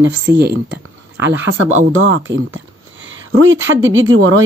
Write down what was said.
النفسية انت، على حسب أوضاعك انت. رؤية حد بيجري ورايا.